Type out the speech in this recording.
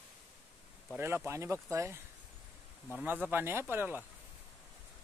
पर्याला पाणी बघताय, मरणाचं पाणी आहे पर्याला.